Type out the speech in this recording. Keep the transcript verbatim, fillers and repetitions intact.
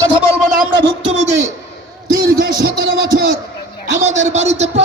কথা বলবো না, আমরা ভুক্তভোগী। দীর্ঘ সতেরো বছর আমাদের বাড়িতে।